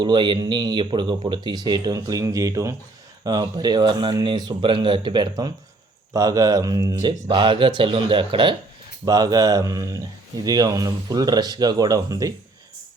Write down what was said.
అవన్నీ ఎప్పటికప్పుడు తీసేయటం, క్లీన్ చేయటం, పర్యావరణాన్ని శుభ్రంగా అట్టి పెడతాం. బాగా ఉంది. బాగా చలి ఉంది అక్కడ. బాగా ఇదిగా ఉంది. ఫుల్ రష్గా కూడా ఉంది.